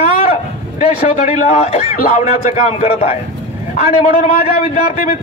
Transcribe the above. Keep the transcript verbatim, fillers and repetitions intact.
देशोधडीला लावण्याचं काम करत आहे. आणि म्हणून माझ्या विद्यार्थी मित्र.